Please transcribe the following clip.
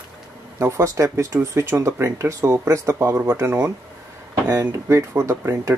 Now first step is to switch on the printer. So press the power button on and wait for the printer